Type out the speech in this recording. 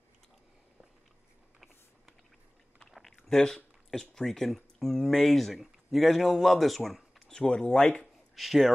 This is freaking amazing. You guys are gonna love this one. So go ahead, like, share,